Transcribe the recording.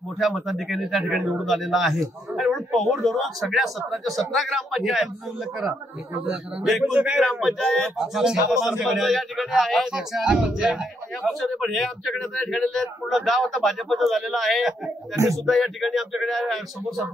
मोठ्या मताधिक्याने त्या ठिकाणी निवडून आलेला आहे. आणि म्हणून पहूर धरून सगळ्या 17च्या 17 ग्रामपंचायत, 29 ग्रामपंचायत सरपंच या ठिकाणी आहेत. या पक्षाने पण हे आमच्याकडे त्या ठिकाणी पूर्ण गाव आता भाजपचं झालेलं आहे. त्यांनी सुद्धा या ठिकाणी आमच्याकडे समोर.